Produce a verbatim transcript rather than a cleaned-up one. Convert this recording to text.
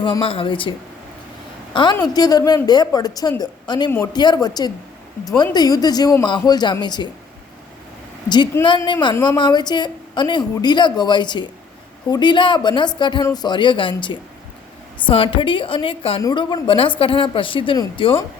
કહેવામાં આવે છે. આ નૃત્ય દરમિયાન બે પડછંદ અને મોટિયાર વચ્ચે દ્વંદ્વ યુદ્ધ જેવો માહોલ જામે છે. જીતનારને માનવામાં આવે છે અને હુડીલા ગવાય છે. હુડીલા આ બનાસકાંઠાનું શૌર્યગાન છે. સાંઠડી અને કાનુડો પણ બનાસકાંઠાના પ્રસિદ્ધ નૃત્યો.